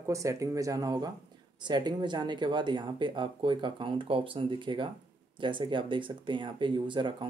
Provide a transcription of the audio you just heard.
आपको सेटिंग में जाना होगा। सेटिंग में जाने के बाद यहाँ पे आपको एक अकाउंट का ऑप्शन दिखेगा। जैसे कि आप देख सकते हैं यहाँ पे यूज़र अकाउंट।